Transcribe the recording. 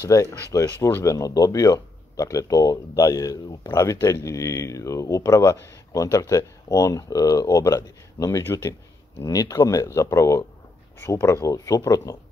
Sve što je službeno dobio, dakle to daje upravitelj i uprava kontakte, on obradi. No međutim, nitko me zapravo suprotno.